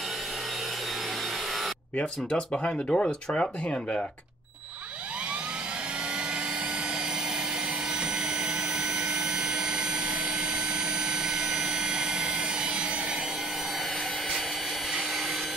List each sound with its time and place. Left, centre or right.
2.6 s speech: centre